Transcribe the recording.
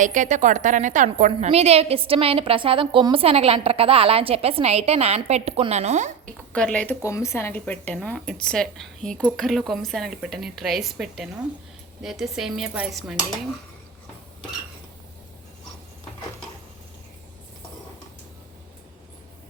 Like అయితే కొడతారని అయితే అనుకుంటున్నాను. మీ దేవికి ఇష్టమైన ప్రసాదం కొమ్ము శనగలు అంటారు కదా, అలా అని చెప్పేసి నైటే నానపెట్టుకున్నాను. ఈ కుక్కర్లో అయితే కొమ్ము శనగలు పెట్టాను. ఇటు సైడ్ ఈ కుక్కర్లో కొమ్ము శనగలు పెట్టాను, ఇటు రైస్ పెట్టాను. ఇదైతే సేమియా పాయసం అండి.